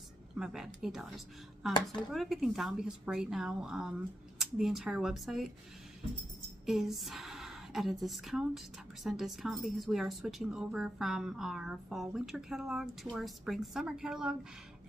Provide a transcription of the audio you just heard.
My bad, $8. So I wrote everything down because right now the entire website is at a discount, 10% discount, because we are switching over from our fall winter catalog to our spring summer catalog.